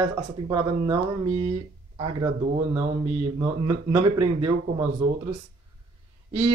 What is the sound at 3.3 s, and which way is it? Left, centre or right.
Speech, centre.